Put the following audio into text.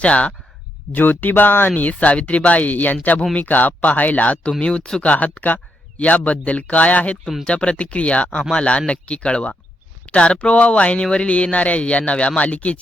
ज्योतिबा आणि सावित्रीबाई यांच्या भूमिका पाहायला तुम्ही उत्सुक आहात का? याबद्दल काय आहेत तुमच्या प्रतिक्रिया, आम्हाला नक्की कळवा. स्टार प्रवाह वाहिनीवरील येणाऱ्या या नव्या मालिकेची.